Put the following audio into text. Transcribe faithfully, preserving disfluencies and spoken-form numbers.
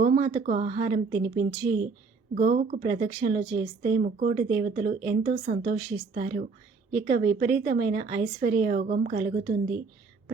గోమాతకు ఆహారం తినిపించి గోవుకు ప్రదక్షిణలు చేస్తే ముక్కోటి దేవతలు ఎంతో సంతోషిస్తారు. ఇక విపరీతమైన ఐశ్వర్యయోగం కలుగుతుంది.